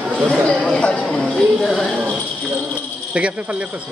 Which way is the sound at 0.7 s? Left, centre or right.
Left.